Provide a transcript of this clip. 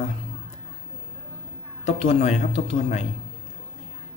ทบทวนหน่อยครับ ทบทวนหน่อย